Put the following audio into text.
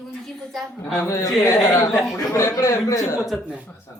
उंची पोचा. उंची पोचत नाही.